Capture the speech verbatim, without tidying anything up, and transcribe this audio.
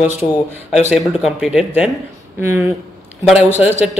Was to I was able to complete it then. Mm, but I would suggest that.